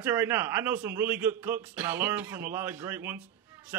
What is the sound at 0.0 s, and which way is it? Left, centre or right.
A man's voice, centre.